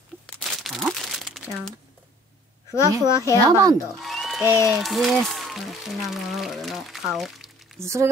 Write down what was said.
かな。じゃん。ふわふわヘアバンドです。です。このシナモロールの顔。それ。